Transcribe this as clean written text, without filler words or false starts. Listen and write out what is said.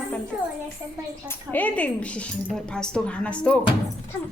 थोडंसं बर्फ खाऊ. ए, ते बर्फ असतो, घाण असतो.